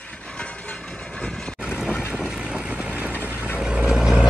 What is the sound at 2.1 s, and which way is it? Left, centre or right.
Vehicle, centre.